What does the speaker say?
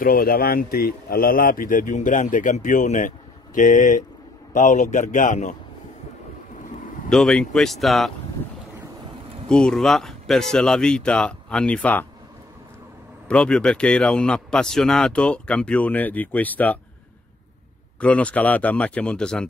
Trovo davanti alla lapide di un grande campione che è Paolo Gargano, dove in questa curva perse la vita anni fa, proprio perché era un appassionato campione di questa cronoscalata a Macchia Monte Sant'Angelo.